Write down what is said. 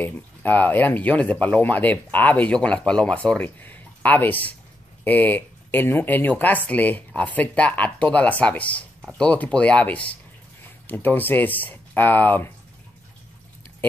Eran millones de palomas, de aves, yo con las palomas, sorry. Aves. El Newcastle afecta a todas las aves, a todo tipo de aves. Entonces,